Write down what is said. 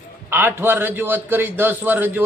8 વાર રજૂઆત કરી, 10 વાર રજૂઆત.